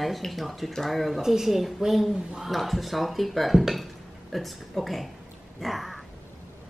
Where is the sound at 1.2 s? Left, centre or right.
Centre.